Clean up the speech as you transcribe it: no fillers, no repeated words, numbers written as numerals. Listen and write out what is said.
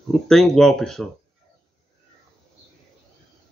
Não tem igual, pessoal.